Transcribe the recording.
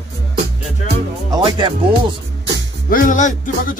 I like that Bulls. Look at the light. Dude, Michael.